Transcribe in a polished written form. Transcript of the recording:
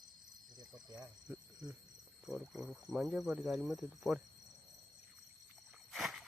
போடு போடு, மஞ்சள் பாட்டுக்கு அதிகமாக தெரியுது, போடு.